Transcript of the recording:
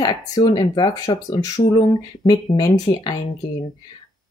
Interaktion in Workshops und Schulungen mit Menti eingehen.